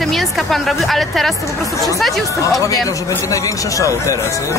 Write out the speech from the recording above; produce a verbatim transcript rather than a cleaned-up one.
Mięska pan robił, ale teraz to po prostu przesadził z tym ogniem. On Powiedział, że będzie największe show teraz, nie?